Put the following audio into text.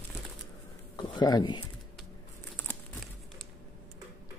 Kochani.